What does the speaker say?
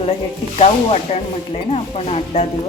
हे टिकाऊ वाटण म्हटलंय ना आपण 8-10 दिवस.